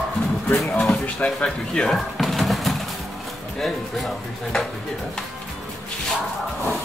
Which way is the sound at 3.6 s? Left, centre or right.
Centre.